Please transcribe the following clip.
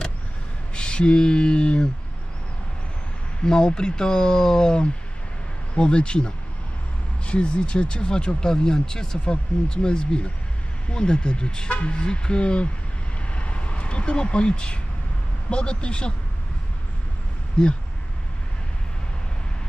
Și m-a oprit o vecină și zice, ce faci, Octavian? Ce să fac? Mulțumesc, bine. Unde te duci? Zic, du-te mă pe aici, bagă-te așa. Ia.